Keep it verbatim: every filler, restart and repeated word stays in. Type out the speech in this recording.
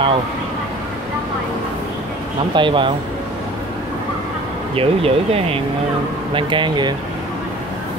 Nắm tay vào, giữ giữ cái hàng lan can kìa.